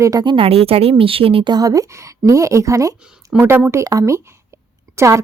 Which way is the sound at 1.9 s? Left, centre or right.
Right.